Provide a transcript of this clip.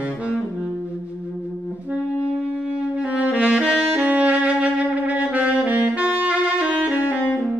(no speech)